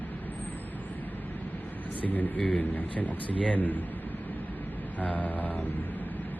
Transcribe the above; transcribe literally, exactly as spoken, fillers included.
สิ่งอื่นๆ อย่างเช่นออกซิเจน